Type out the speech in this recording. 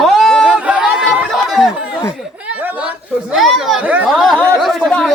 ও।